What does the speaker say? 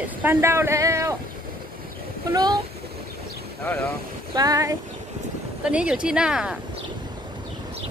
สปันดาวแล้ว คุณลุง Ja. บาย ตอนนี้อยู่ที่หน้า